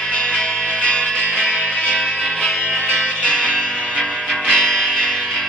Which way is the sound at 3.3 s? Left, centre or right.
Centre.